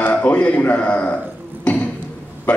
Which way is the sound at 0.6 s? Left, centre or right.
Left.